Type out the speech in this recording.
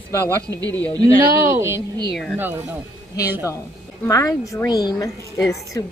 By watching the video. You gotta be in here. No, no. Hands on. My dream is to